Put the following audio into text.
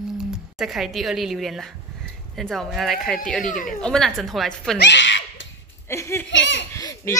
再开第二粒榴莲了。现在我们要来开第二粒榴莲，我们拿枕头来分榴莲。你。